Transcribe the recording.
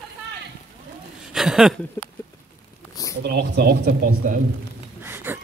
Oder 18, 18 passt auch.